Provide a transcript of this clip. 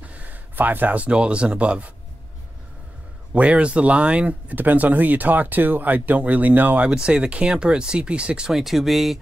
$5,000 and above. Where is the line? It depends on who you talk to. I don't really know. I would say the camper at CP622B.